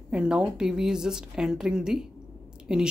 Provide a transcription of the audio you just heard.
And now TV is just entering the initial.